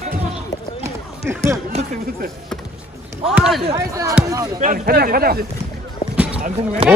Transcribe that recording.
가자, 가자. 안 속네.